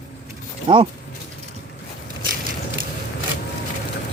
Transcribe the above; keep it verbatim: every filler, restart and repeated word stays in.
เอา